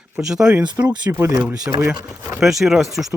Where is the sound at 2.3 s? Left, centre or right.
Centre.